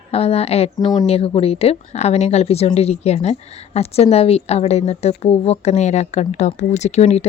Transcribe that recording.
അപ്പോൾ അതാ ഏട്ടനും ഉണ്ണിയൊക്കെ കൂടിയിട്ട് അവനെ കളിപ്പിച്ചുകൊണ്ടിരിക്കുകയാണ്. അച്ഛൻ എന്താ അവിടെ നിന്നിട്ട് പൂവൊക്കെ നേരാക്കണം കേട്ടോ, പൂജയ്ക്ക് വേണ്ടിയിട്ട്.